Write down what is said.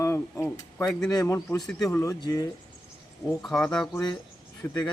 কয়েকদিনে এমন পরিস্থিতি হলো যে ও খাওয়া দাওয়া করে শুতে গেছে।